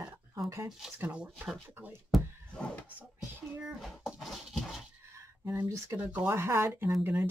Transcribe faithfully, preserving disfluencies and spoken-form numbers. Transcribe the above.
Okay, it's gonna work perfectly. So here, and I'm just gonna go ahead and I'm gonna